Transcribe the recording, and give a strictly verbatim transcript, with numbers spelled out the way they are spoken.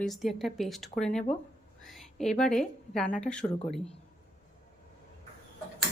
দিয়ে একটা পেস্ট করে নেব। এবারে রান্নাটা শুরু করি।